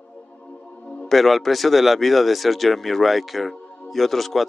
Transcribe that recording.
Pero al precio de la vida de Sir Jeremy Riker y otros 4.